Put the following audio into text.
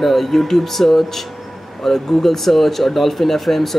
A YouTube search or a Google search or Dolphin FM. So